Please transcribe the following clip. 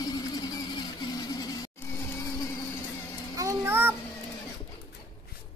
I know.